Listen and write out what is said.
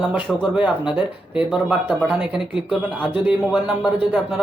Number show করবে আপনাদের। এরপর বার্তা পাঠান এখানে ক্লিক করবেন। আর যদি এই মোবাইল নাম্বারে যদি আপনারা